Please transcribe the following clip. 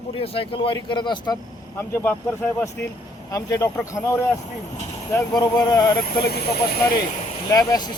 हे सायकलवारी करत असतात. आमचे बापकर साहेब असतील, आमचे डॉक्टर खानावरे असतील, त्याचबरोबर रक्तलघवी तपासणारे लॅब.